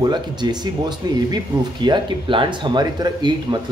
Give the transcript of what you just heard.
बोला कि जेसी बोस ने ये भी प्रूव किया कि प्लांट्स हमारी तरह ईट मतलब।